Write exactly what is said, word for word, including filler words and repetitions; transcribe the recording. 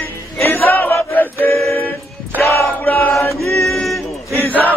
Is our president. Kyagulanyi is our.